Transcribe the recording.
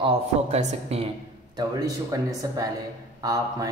Of कर सकते हैं। तो वीडियो शुरू करने से पहले आप।